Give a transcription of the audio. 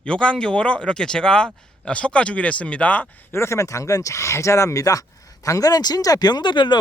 요 간격으로 이렇게 제가 솎아주기로 했습니다. 이렇게 하면 당근 잘 자랍니다. 당근은 진짜 병도 별로.